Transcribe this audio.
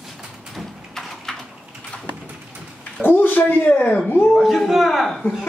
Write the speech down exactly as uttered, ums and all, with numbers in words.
Кушаем! Еда!